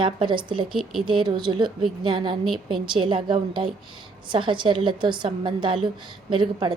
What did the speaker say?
వ్యాపారస్తులకి ఇదే రోజులు విజ్ఞానాన్ని పెంచేలాగా ఉంటాయి. సహచరులతో సంబంధాలు మెరుగుపడతాయి.